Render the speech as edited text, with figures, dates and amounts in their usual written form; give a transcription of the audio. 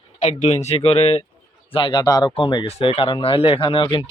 1-2 ইঞ্চি করে জায়গাটা আরো কমে গেছে, কারণ নাহলে এখানেও কিন্তু।